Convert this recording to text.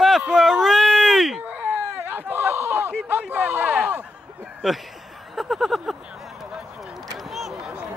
Referee!